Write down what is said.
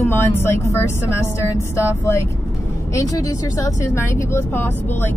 Months, like first semester and stuff, like introduce yourself to as many people as possible. Like.